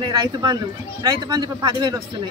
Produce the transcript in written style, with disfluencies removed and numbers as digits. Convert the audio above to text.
రైతు బంధు ఇప్పుడు 10,000 వస్తున్నాయి.